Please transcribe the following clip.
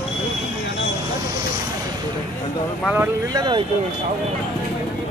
मला वाटलं लिहिलं का इथे?